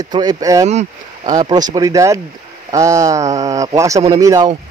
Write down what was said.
Metro FM, Prosperidad, kung asa mo naminaw.